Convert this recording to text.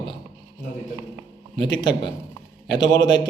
নৈতিক থাকবা? এত বড় দায়িত্ব।